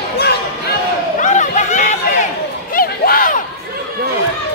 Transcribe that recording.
Hold on, what happened? He walked.